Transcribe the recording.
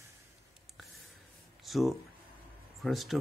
So first of